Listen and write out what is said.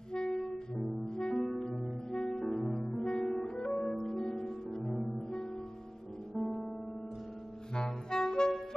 (no speech)